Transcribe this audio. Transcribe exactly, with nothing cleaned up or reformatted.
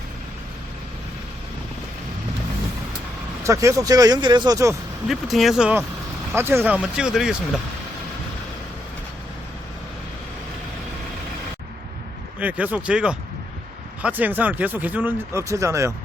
자, 계속 제가 연결해서 저 리프팅해서 하체 영상 한번 찍어 드리겠습니다. 예, 계속 저희가 하체 영상을 계속 해주는 업체잖아요.